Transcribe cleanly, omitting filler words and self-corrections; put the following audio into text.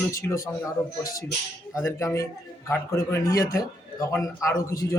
ছিল সঙ্গে, আরও ফোর্স ছিল, তাদেরকে আমি গার্ড করে করে নিয়ে যেতে, তখন আরও কিছু জন।